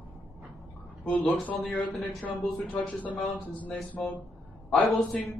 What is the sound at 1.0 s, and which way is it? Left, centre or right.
A man's voice, left.